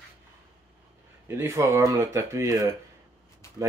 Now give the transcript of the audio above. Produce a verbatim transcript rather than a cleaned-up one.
Il y a des forums, là, tapez euh,